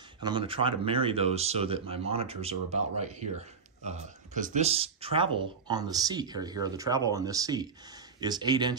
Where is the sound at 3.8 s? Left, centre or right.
Centre.